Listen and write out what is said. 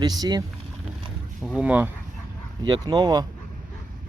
Колесі. Гума як нова.